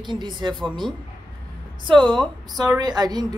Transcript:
Making this hair for me. So sorry I didn't do.